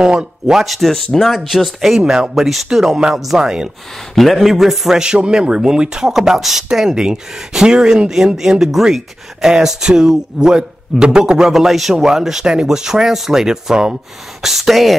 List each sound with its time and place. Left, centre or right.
0.0 s speech: right
0.5 s a man's voice: centre
1.5 s a man's voice: centre
2.0 s speech: centre
4.1 s a man's voice: centre
5.0 s speech: centre
11.5 s a man's voice: centre